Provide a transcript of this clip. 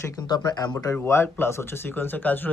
কিন্তু আপনার embroidery work plus হচ্ছে সিকোয়েন্সের কাজ।